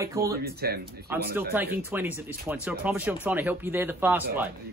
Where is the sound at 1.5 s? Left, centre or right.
Centre.